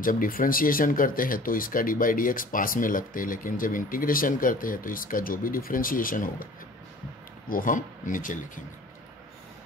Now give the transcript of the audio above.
जब डिफ्रेंशिएशन करते हैं तो इसका D by D x पास में लगते हैं, लेकिन जब इंटीग्रेशन करते हैं तो इसका जो भी डिफ्रेंशिएशन होगा वो हम नीचे लिखेंगे।